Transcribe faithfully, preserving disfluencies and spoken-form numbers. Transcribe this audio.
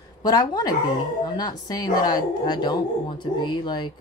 But I wanna be. I'm not saying that I, I don't want to be. Like,